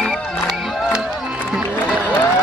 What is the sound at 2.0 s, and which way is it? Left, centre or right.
Crowd, left.